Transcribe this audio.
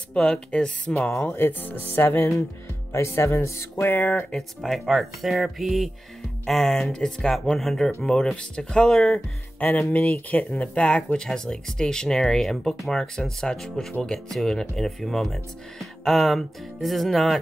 This book is small. It's 7 by 7 square. It's by ArtHerapy, and it's got 100 motifs to color and a mini kit in the back, which has like stationery and bookmarks and such, which we'll get to in a few moments. This is not